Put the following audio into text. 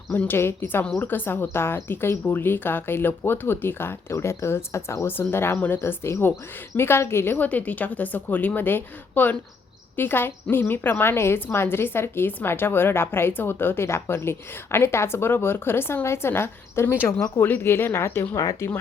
म्हणजे तिचा मूड कसा होता, ती काही बोलली का, काही लपवत होती का? तेवढ्यातच आता वसुंधरा म्हणत असते, हो मी काल गेले होते तिच्या तसं खोलीमध्ये, पण ती काय नेहमीप्रमाणेच मांजरीसारखीच माझ्यावर डाफरायचं होतं ते डाफरली. आणि त्याचबरोबर खरं सांगायचं ना तर मी जेव्हा खोलीत गेले ना तेव्हा ती.